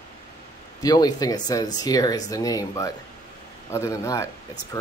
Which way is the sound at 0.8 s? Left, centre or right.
Centre.